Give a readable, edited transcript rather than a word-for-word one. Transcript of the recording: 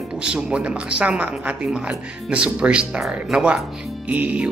Puso mo na makasama ang ating mahal na superstar. Nawa,